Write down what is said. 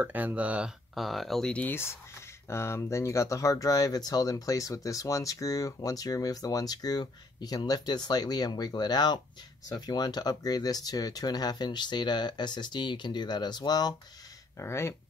And the LEDs. Then you got the hard drive. It's held in place with this one screw. Once you remove the one screw, you can lift it slightly and wiggle it out. So if you wanted to upgrade this to a 2.5-inch SATA SSD, you can do that as well. Alright.